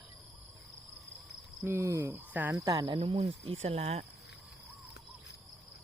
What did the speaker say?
มีสารต้านอนุมูลอิสระ